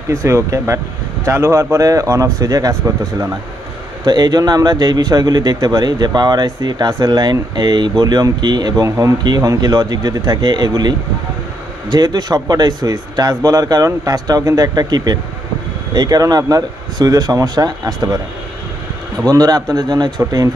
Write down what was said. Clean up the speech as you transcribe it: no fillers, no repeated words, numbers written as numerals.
কিছুই ওকে, বাট চালু হওয়ার পরে অন অফ সুইচে কাজ করতেছিল না। তো এই জন্য আমরা যেই বিষয়গুলি দেখতে পারি যে পাওয়ার আইসি, টাচের লাইন, এই ভলিউম কি এবং হোম কি লজিক যদি থাকে, এগুলি যেহেতু সবকটাই সুইচ, টাচ বলার কারণ টাচটাও কিন্তু একটা কিপ্যাড, এই কারণে আপনার সুইচের সমস্যা আসতে পারে। বন্ধুরা, আপনাদের জন্য ছোটো।